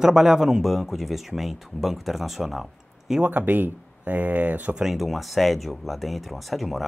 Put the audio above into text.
Trabalhava num banco de investimento, um banco internacional, e eu acabei sofrendo um assédio lá dentro, um assédio moral.